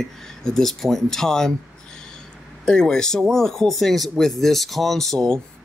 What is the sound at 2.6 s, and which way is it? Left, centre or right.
Speech, centre.